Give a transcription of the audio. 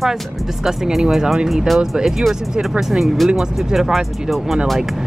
Fries are disgusting anyways. I don't even eat those. But if you were a sweet potato person and you really want some sweet potato fries, but you don't want to